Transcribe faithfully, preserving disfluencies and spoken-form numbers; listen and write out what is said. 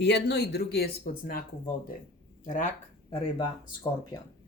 Jedno i drugie jest spod znaku wody. Rak, ryba, skorpion.